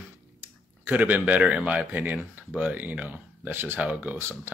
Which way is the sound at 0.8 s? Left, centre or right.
Right.